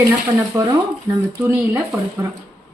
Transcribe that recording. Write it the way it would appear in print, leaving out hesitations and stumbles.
என்ன பண்ண போகிறோம், நம்ம துணியில் போட போகிறோம்.